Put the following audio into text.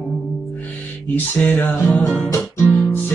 Y será.